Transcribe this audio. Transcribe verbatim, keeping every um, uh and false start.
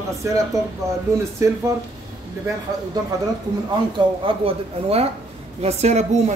غسالة بتاخد اللون ال silver اللي باين قدام حضراتكم من انقى واجود الأنواع. غسالة بوما.